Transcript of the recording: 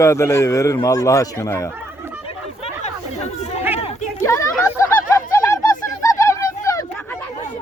Mücadeleyi verir mi Allah aşkına ya? Yaramazsın o kepçeler başınıza devrilsin.